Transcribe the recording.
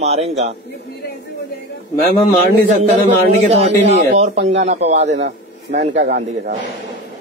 मारेंगा। Ma'am हम मार नहीं सकते, मारने की अथॉरिटी नहीं है। और पंगा ना पवा देना मेनका गांधी के साथ।